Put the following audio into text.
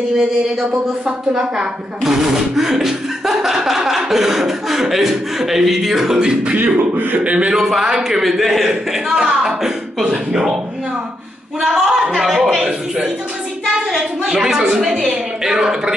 Di vedere dopo che ho fatto la cacca. E vi dirò di più, e me lo fa anche vedere. No. Cosa no? No. Una volta perché hai insistito così tanto, ho detto, ma io la faccio vedere. Ero